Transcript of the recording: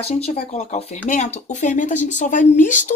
A gente vai colocar o fermento. O fermento a gente só vai misturar.